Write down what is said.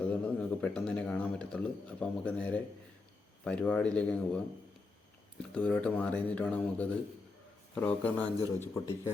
അതുകൊണ്ട് നിങ്ങൾക്ക് പെട്ടെന്ന് തന്നെ കാണാൻ പറ്റത്തുള്ളൂ. അപ്പോൾ നമുക്ക് നേരെ പരിപാടിയിലേക്ക് അങ്ങ് പോകാം. ദൂരോട്ട് മാറി നിന്നിട്ട് വേണം നമുക്കത് റോക്കറ്റ് ലോഞ്ചർ വെച്ച് പൊട്ടിക്കാൻ.